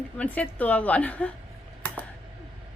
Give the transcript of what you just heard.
มันเซ็ตตัวก่อน